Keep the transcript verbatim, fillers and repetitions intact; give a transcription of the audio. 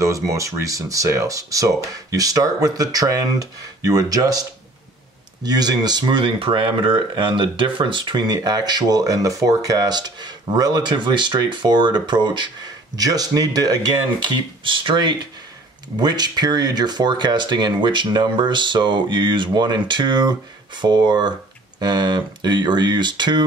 those most recent sales. So you start with the trend, you adjust using the smoothing parameter and the difference between the actual and the forecast. Relatively straightforward approach. Just need to, again, keep straight which period you're forecasting and which numbers. So you use one and two for, uh, or you use two.